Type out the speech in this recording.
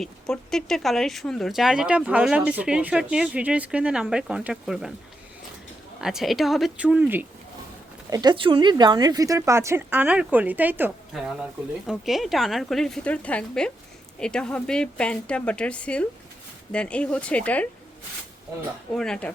প্রত্যেকটা কালারই সুন্দর। যার যেটা ভালো লাগবে স্ক্রিনশট নিয়ে ভিডিও স্ক্রিনের নাম্বারে কন্ট্যাক্ট করবেন। আচ্ছা, এটা হবে চুনরি, এটা চুনরি গ্রাউন্ডের ভিতর পাচ্ছেন আনারকলি, তাই তো? হ্যাঁ, আনারকলি। ওকে, এটা আনারকলির ভিতর থাকবে। এটা হবে প্যান্টটা বাটার সিল্ক, দেন এই হচ্ছে এটার ওড়নাটা।